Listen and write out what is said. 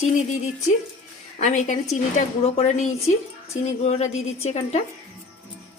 চিনি দিয়ে দিচ্ছি। আমি এখানে চিনিটা গুঁড়ো করে নিয়েছি, চিনি গুঁড়োটা দিয়ে দিচ্ছি এখানটা।